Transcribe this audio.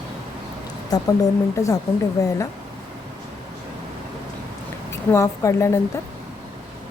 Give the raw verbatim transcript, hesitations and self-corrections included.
आता आपण दोन मिनटं झाकून ठेवूया याला. एक वाफ काढल्यानंतर.